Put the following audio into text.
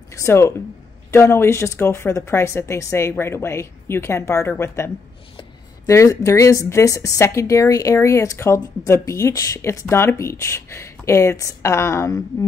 So don't always just go for the price that they say right away. You can barter with them. There is this secondary area. It's called the beach. It's not a beach. It's